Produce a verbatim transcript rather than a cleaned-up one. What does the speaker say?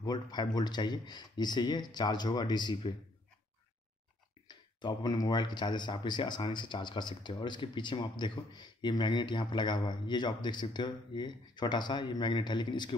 Volt five volt चाहिए, जिससे ये चार्ज होगा डी सी पे। तो आप अपने मोबाइल के चार्जर से आप इसे आसानी से चार्ज कर सकते हो। और इसके पीछे में आप देखो ये मैग्नेट यहाँ पर लगा हुआ है। ये जो आप देख सकते हो ये छोटा सा ये मैग्नेट है, लेकिन इसके।